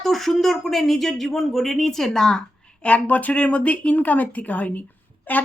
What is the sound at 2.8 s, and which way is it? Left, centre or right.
A woman's voice, left.